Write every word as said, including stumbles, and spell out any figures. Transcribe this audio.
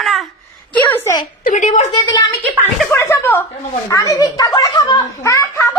না। কি হয়েছে? তুমি ডিভোর্স দিয়ে দিলে আমি কি পানিতে পড়ে যাবো? আমি ভিক্ষা করে খাবো? হ্যাঁ খাবো।